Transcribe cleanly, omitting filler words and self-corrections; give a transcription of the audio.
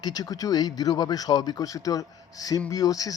কিছু কিছু এই দৃঢ়ভাবে সহবিকশিত সিম্বিওসিস।